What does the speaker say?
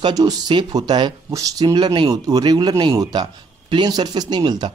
का जो शेप होता है वो सिमिलर नहीं होता, वो रेगुलर नहीं होता, प्लेन सरफेस नहीं मिलता।